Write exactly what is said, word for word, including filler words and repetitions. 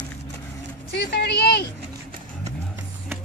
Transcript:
two thirty-eight.